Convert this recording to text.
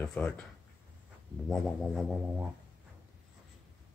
Effect.